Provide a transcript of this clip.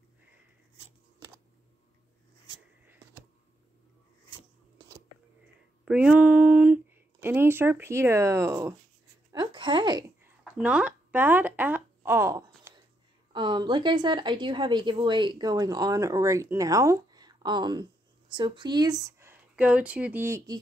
Brionne and a Sharpedo. Okay, not bad at all. Like I said, I do have a giveaway going on right now. So please go to the Geek